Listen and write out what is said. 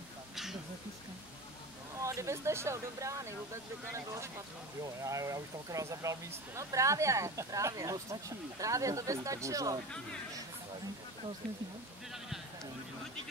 No, kdybyste šel do brány, vůbec by to nebylo špatné. Jo, já bych tam akorát zabral místo. No právě. No stačí. Právě, to by stačilo. To jsme.